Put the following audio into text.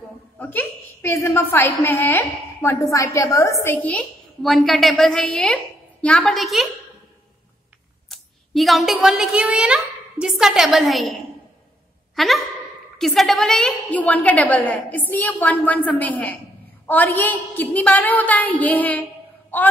Okay, page number 5 में है 1 to 5 tables. देखिए 1 का टेबल है ये। यहाँ पर देखिए ये काउंटिंग 1 लिखी हुई है ना, जिसका टेबल है ये, है ना, किसका टेबल है ये 1 का टेबल है, इसलिए 1 1 समय है। और ये कितनी बार में होता है, ये है। और